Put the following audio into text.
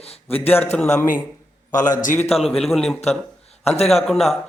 విద్యార్థులు నమ్మి వాళ్ళ జీవితాలు వెలుగులు నింపుతారు. అంతేకాకుండా.